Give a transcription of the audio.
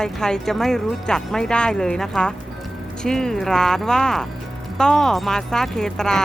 ใครๆจะไม่รู้จักไม่ได้เลยนะคะ ชื่อร้านว่า ต้อมาซาเคตรา